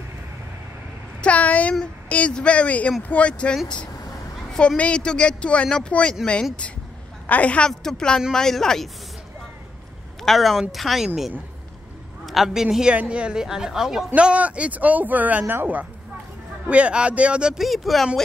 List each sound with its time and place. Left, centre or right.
1.2 s speech: left
6.2 s speech: centre
7.2 s speech: left; by 8.8 s centre
10.2 s speech: centre
12.3 s speech: centre
14.1 s speech: right
17.6 s speech: centre